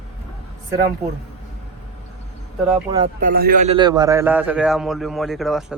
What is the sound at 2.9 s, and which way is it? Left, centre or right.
Speech, centre.